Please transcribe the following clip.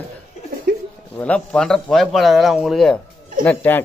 இதெல்லாம் பண்ற பயப்படாதெல்லாம் உங்களுக்கு என்ன.